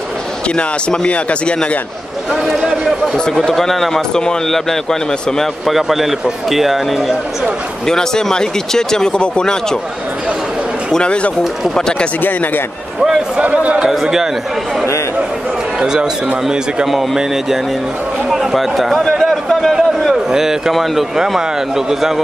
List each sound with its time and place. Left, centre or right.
0.6 s speech: left
3.3 s speech: centre
5.4 s a man's voice: centre
7.8 s speech: centre
10.9 s speech: centre
13.4 s speech: right
15.8 s speech: centre
16.4 s a man's voice: centre
19.0 s a sound: centre
19.7 s speech: centre